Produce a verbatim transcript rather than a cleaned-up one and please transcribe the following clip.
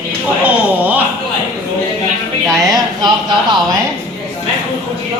โอ้โห ไหนเราเราต่อไหม